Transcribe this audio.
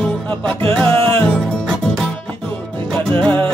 Ну а пока идут года.